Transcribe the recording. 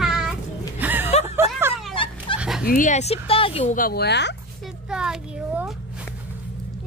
유희야, 10 더하기 5가 뭐야? 10 더하기 5.